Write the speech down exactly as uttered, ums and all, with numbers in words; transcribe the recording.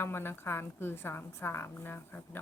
วันอังคารคือสามสามนะคะพี่น้อง